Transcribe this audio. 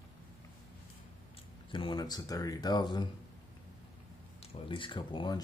Can win up to 30,000 or at least a couple hundred.